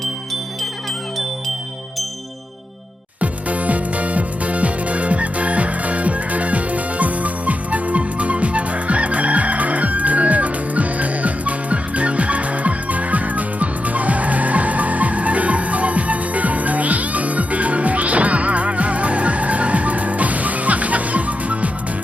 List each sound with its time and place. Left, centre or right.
3.2 s music: right